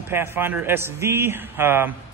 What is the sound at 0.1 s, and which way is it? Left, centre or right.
A man's voice, centre.